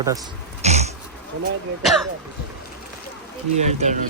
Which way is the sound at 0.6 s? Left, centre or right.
Right.